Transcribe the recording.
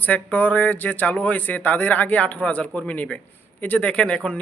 সেক্টরে যে চালু হয়েছে তাদের আগে 18,000 কর্মী নেবে। এই যে দেখেন এখন।